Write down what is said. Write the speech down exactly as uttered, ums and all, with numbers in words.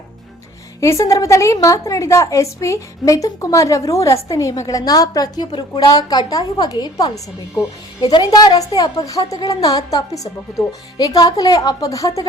ಈ ಸಂದರ್ಭದಲ್ಲಿ ಮಾತನಾಡಿದ ಎಸ್ಪಿ ಮಿಥುನ್ ಕುಮಾರ್ ರವರು, ರಸ್ತೆ ನಿಯಮಗಳನ್ನ ಪ್ರತಿಯೊಬ್ಬರು ಕೂಡ ಕಡ್ಡಾಯವಾಗಿ ಪಾಲಿಸಬೇಕು. ಇದರಿಂದ ರಸ್ತೆ ಅಪಘಾತಗಳನ್ನ ತಪ್ಪಿಸಬಹುದು. ಈಗಾಗಲೇ ಅಪಘಾತಗಳ.